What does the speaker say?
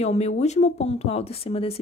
E o meu último ponto alto em cima desse